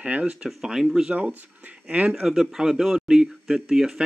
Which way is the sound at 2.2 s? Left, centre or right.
Centre.